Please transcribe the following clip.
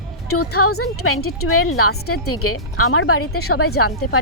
2022 এর লাস্টের দিকে আমার বাড়িতে সবাই জানতে পারে।